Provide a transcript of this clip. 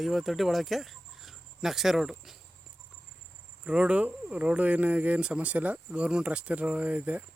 50 ಅಡಿ ಒಳಕ್ಕೆ ನಕ್ಷೆ ರೋಡು. ರೋಡು ಏನು ಸಮಸ್ಯೆ ಇಲ್ಲ, ಗೌರ್ಮೆಂಟ್ ರಸ್ತೆ ಇದೆ.